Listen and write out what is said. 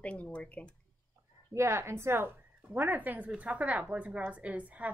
And working. Yeah, and so one of the things we talk about, boys and girls, is have